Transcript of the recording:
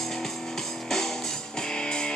(no speech)